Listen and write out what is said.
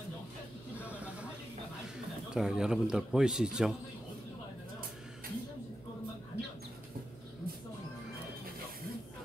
자, 여러분들 보이시죠?